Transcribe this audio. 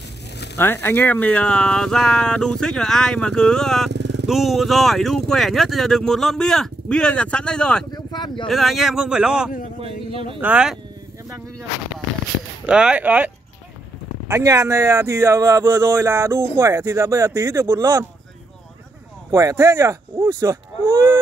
Đấy, anh em thì ra đu xích là ai mà cứ đu giỏi, đu khỏe nhất thì được một lon bia. Bia đặt sẵn đây rồi. Thế là anh em không phải lo. Đấy. Đấy, đấy. Anh Nhàn này thì vừa rồi là đu khỏe thì là bây giờ tí được một lon. Khỏe thế nhỉ? Úi giời.